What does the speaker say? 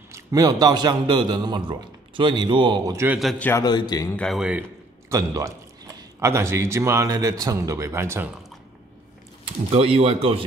没有到像热的那么软，所以你如果我觉得再加热一点，应该会更软。啊，但是伊这马按呢咧蹭就袂歹蹭啊。毋过意外阁是。